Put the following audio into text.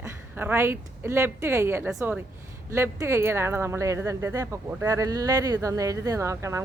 Left കയ്യല്ല, sorry, left കയ്യിലാണ് നമ്മൾ എഴുതേണ്ടത്. അപ്പോൾ കൂട്ടുകാരെല്ലാവരും ഇതൊന്ന് എഴുതി നോക്കണം.